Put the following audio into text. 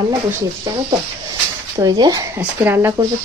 রান্না বসিয়েছি জানো তো। তো এই যে আজকে রান্না করবো।